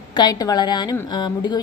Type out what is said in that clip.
ായിട്ട് വളരാനും മുടി.